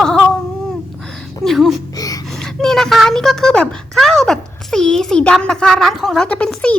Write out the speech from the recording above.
นี่นะคะนี่ก็คือแบบข้าวแบบสีดำนะคะ ร้านของเราจะเป็นสี